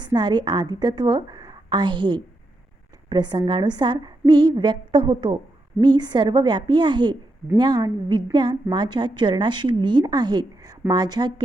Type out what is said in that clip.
असणारे आदितत्व आहे. प्रसंगानुसार मी व्यक्त होतो. मी सर्वव्यापी आहे. ज्ञान विज्ञान माझ्या चरणाशी लीन आहेत. माझ्या.